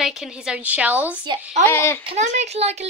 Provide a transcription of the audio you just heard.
Making his own shells. Yeah. Oh, can I make like a